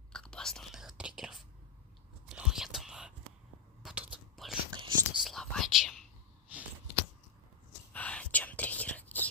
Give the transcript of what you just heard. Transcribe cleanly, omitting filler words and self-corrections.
Как бы основных триггеров. Но я думаю, будут больше, конечно, слова, чем триггеры.